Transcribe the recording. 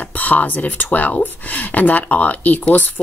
A positive 12, and that all equals